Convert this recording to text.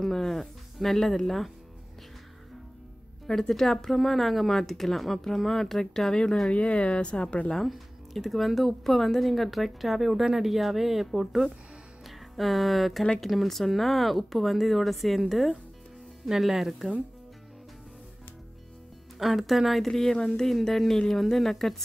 நல்லதில்ல. எடுத்துகிட்டு அப்புறமா நாங்கள் மாற்றிக்கலாம். அப்புறமா டிரெக்டாகவே உடனடியே சாப்பிடலாம். இதுக்கு வந்து உப்பை வந்து நீங்கள் டிரெக்டாகவே உடனடியாகவே போட்டு கலக்கினோம்னு சொன்னால் உப்பு வந்து இதோடு சேர்ந்து நல்லா இருக்கும். அடுத்த நான் இதுலேயே வந்து இந்த எண்ணெயிலேயே வந்து நக்கட்ஸ்.